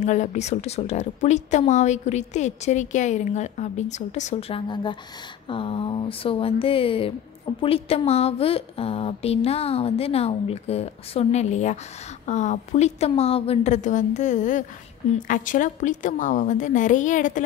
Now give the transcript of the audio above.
அப்படி சொல்லிட்டு சொல்கிறாரு. புளித்த மாவை குறித்து எச்சரிக்கையாக இருங்கள் அப்படின்னு சொல்லிட்டு சொல்கிறாங்கங்க. ஸோ வந்து புளித்த மாவு அப்படின்னா வந்து நான் உங்களுக்கு சொன்னேன் இல்லையா, புளித்த மாவுன்றது வந்து ஆக்சுவலாக புளித்த மாவை வந்து நிறைய இடத்துல.